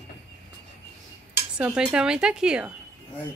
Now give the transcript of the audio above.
Seu Antônio também tá aqui, ó.